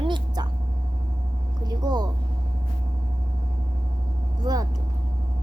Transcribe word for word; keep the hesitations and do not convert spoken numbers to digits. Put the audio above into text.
익죠? 그리고 뭐야 또?